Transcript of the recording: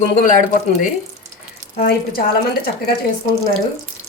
గుమగుమలాడిపోతుంది. ఇప్పుడు చాలామంది చక్కగా చేసుకుంటున్నారు.